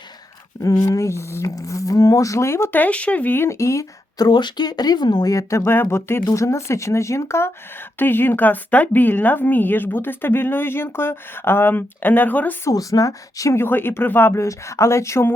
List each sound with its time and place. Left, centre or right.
0.6 s speech: left
2.7 s a woman's voice: centre; by 3.8 s left
4.2 s speech: left
5.3 s a woman's voice: left
12.7 s a woman's voice: left
13.6 s a woman's voice: left
14.4 s speech: left